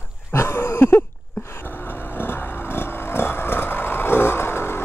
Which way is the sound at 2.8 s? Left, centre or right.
Left.